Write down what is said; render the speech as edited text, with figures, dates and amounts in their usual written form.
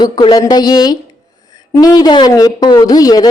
குழந்தையே, நீதான் எப்போது எதை